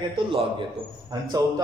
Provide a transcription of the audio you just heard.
येतो? लॉग येतो. आणि चौथा.